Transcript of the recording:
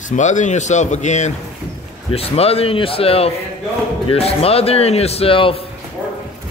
Smothering yourself again. You're smothering yourself. You're smothering yourself.